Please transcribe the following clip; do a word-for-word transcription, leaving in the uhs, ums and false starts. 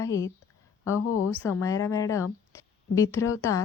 आहेत. अहो समायरा मॅडम बिथरवतात.